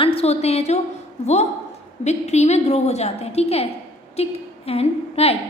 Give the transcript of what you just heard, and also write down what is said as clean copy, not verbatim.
होते हैं जो वो बिग ट्री में ग्रो हो जाते हैं, ठीक है। Tick and right.